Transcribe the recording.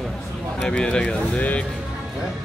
Ne bir yere geldik.